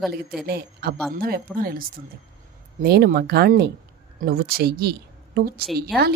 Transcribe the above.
గలిగితేనే ఆ బంధం ఎప్పుడూ నిలుస్తుంది. నేను మగాణ్ణి, నువ్వు చెయ్యి, నువ్వు చెయ్యాలి.